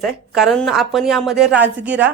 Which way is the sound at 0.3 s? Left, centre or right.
Centre.